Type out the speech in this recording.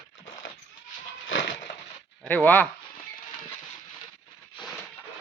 अरे वा.